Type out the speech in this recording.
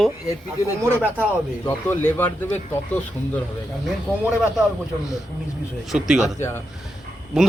এর পিছনে কোমরে ব্যথা হবে, যত লেবার দেবে তত সুন্দর হবে। মেন কোমরে ব্যথা হবে প্রচন্ড, 19-20 হয়ে। সত্যি কথা। আচ্ছা। বন্ধু।